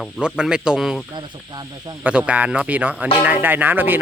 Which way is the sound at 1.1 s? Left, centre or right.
Right.